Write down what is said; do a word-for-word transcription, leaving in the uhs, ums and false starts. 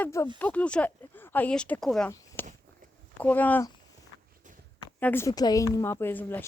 Po klucze. A jeszcze kura. Kura. Jak zwykle jej nie ma, bo jest w lesie.